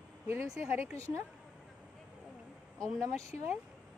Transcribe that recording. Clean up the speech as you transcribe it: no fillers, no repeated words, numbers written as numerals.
Will you say Hare Krishna? Om Namah Shivaya?